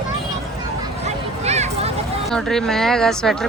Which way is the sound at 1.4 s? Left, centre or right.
Right.